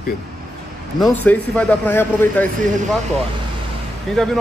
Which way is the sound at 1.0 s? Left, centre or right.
Centre.